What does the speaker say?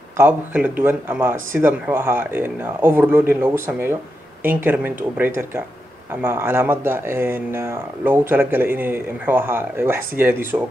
Qaababka kala duwan ama sida, muxuu ahaa, overloading loogu sameeyo increment operatorka ama calaamada loogu talagalay inay, muxuu ahaa, wax siyaadiso.